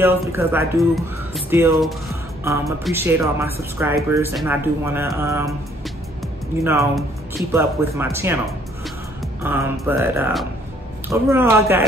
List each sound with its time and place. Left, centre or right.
0.0 s speech: centre
6.6 s speech: centre
9.4 s speech: centre